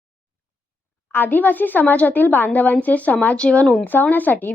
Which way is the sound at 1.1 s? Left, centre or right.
Left.